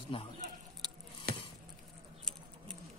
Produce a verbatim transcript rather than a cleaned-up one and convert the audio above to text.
না হয়।